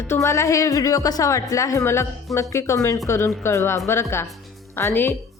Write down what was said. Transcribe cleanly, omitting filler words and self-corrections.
तुम्हाला हे व्हिडिओ कसा वाटला हे मला नक्की कमेंट करून कळवा बरं का. आणि